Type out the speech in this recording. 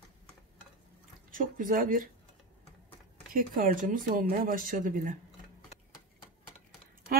Çok güzel bir kek harcımız olmaya başladı bile.